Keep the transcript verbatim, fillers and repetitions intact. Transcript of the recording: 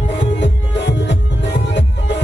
(no speech)